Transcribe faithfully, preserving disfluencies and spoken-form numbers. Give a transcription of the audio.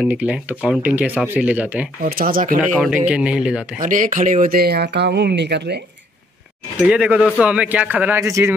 निकले तो काउंटिंग के हिसाब से ले जाते हैं, और चाचा बिना काउंटिंग के नहीं ले जाते। अरे खड़े होते हैं यहाँ, काम वाम नहीं कर रहे। तो ये देखो दोस्तों, हमें क्या खतरनाक सी चीज़।